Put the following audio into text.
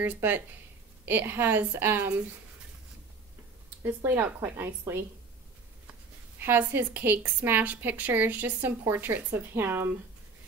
But it has, it's laid out quite nicely. Has his cake smash pictures, just some portraits of him.